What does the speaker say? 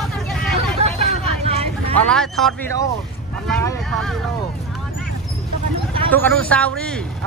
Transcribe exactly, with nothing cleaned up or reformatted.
អនឡាញថតវីដេអូអនឡាញថតវីដេអូទុកអនុស្សាវរីយ៍។